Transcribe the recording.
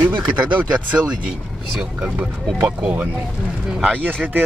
Привык, и тогда у тебя целый день все как бы упакованный. А если ты